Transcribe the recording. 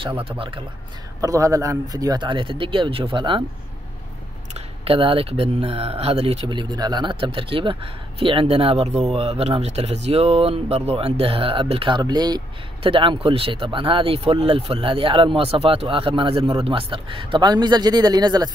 شاء الله تبارك الله. برضو هذا الآن فيديوهات عالية الدقة بنشوفها الآن. كذلك هذا اليوتيوب اللي بدون إعلانات تم تركيبه. في عندنا برضو برنامج التلفزيون، برضو عندها Apple CarPlay، تدعم كل شيء. طبعا هذه full ال full، هذه أعلى المواصفات واخر ما نزل من رود ماستر. طبعا الميزة الجديدة اللي نزلت.